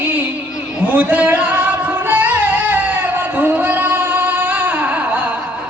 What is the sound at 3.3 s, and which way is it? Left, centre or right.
Singing, right.